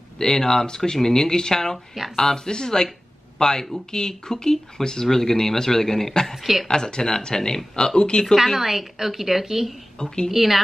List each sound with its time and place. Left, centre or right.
0.2 s speech: centre
6.3 s speech: centre
6.7 s speech: centre
8.5 s a woman's voice: centre
9.9 s speech: centre
10.3 s speech: centre